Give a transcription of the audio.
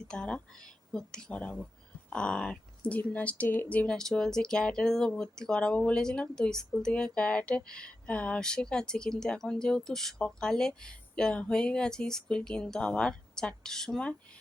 তারা ভর্তি করাবো। আর জিমনাস্টিক বলছি, ক্যারাটে তো ভর্তি করাবো বলেছিলাম, তো স্কুল থেকে ক্যারাটে শেখাচ্ছে, কিন্তু এখন যেহেতু সকালে হয়ে গেছে স্কুল, কিন্তু আবার 4টের সময়।